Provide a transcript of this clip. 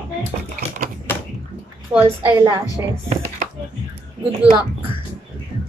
False eyelashes. Good luck.